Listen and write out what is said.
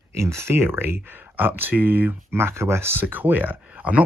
in theory, up to macOS Sequoia. I'm not